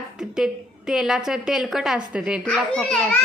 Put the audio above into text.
ते तेलाचं तेलकट असतं ते, तुला खोकला.